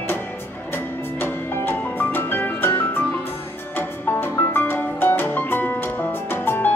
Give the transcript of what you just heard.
(no speech)